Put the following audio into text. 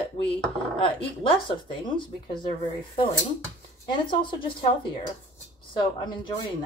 We eat less of things because they're very filling, and it's also just healthier. So I'm enjoying that.